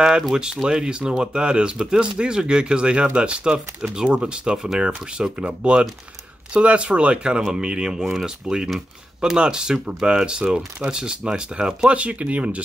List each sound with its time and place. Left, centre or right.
0.6 s speech: centre